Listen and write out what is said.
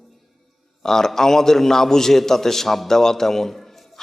আর আমাদের না বুঝে তাতে সাথ দেওয়া তেমন।